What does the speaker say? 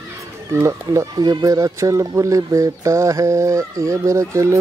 लो लो, ये मेरा चुलबुली बेटा है, ये मेरा चुल।